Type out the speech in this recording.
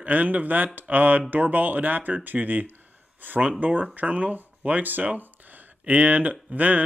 End of that doorbell adapter to the front door terminal, like so. And then